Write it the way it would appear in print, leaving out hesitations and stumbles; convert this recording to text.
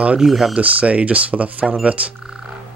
What do you have to say, just for the fun of it?